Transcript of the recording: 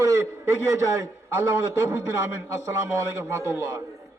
করে এগিয়ে যায়। আল্লাহ আমাদের তৌফিক দিন, আমিন। আসসালামু আলাইকুম রহমতুল্লাহ।